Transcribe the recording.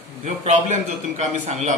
ह्यो प्रॉब्लेम जो तुमकां आमी सांगला.